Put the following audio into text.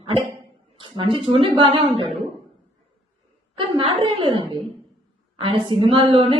అంటే మనిషి చూడడానికి బాగానే ఉంటాడు, కానీ మ్యాటర్ ఏం లేదండి. ఆయన సినిమాల్లోనే.